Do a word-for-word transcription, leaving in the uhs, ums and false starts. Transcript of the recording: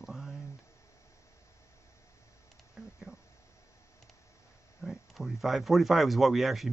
Blind. There we go. All right, forty-five. forty-five is what we actually